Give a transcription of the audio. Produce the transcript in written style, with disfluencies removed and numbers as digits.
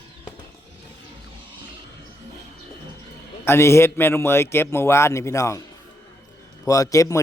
อันนี้เห็ดแม่น้องเหมยเก็บเมื่อวานนี่พี่น้อง เพราะว่าเก็บมื้อ